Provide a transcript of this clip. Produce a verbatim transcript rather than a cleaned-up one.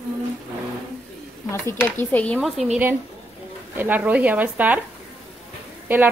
Así que aquí seguimos y miren, el arroz ya va a estar. El arroz.